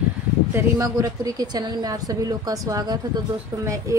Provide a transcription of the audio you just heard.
तो रीमा गोरखपुरी के चैनल में आप सभी लोग का स्वागत है। तो दोस्तों मैं एक